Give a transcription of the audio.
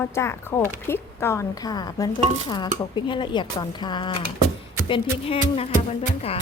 จะโขลกพริกก่อนค่ะ เพื่อนๆค่ะโขลกพริกให้ละเอียดก่อนค่ะ เป็นพริกแห้งนะคะ เพื่อนๆค่ะ